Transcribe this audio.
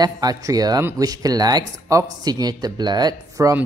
Left atrium, which collects oxygenated blood from